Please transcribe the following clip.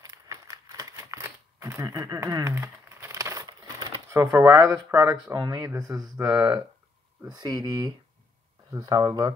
So for wireless products only, this is the CD. This is how it looks.